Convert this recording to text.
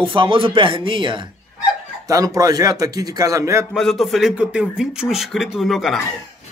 O famoso Perninha tá no projeto aqui de casamento, mas eu tô feliz porque eu tenho 21 inscritos no meu canal.